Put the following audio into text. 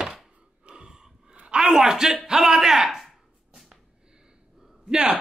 I watched it. How about that? Now,